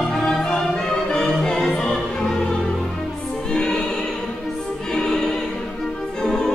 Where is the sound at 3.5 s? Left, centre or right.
Centre.